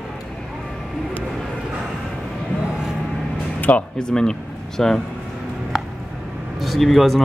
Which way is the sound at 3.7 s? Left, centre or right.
Left.